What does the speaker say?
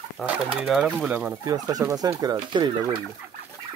Aqllilarim bular mana piyoz tashlamasa ham kiradi. Kiringlar, bo'ldi.